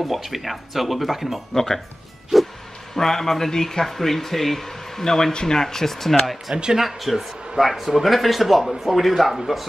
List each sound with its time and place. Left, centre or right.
0.0 s a man's voice: centre
1.5 s speech: centre
3.0 s speech: centre
6.5 s speech: right
6.8 s a man's voice: centre